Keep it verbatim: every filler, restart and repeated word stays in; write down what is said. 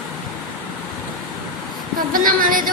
അപ്പൊ നമ്മളിത്.